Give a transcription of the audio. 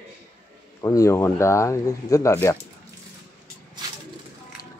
Có nhiều hòn đá rất là đẹp.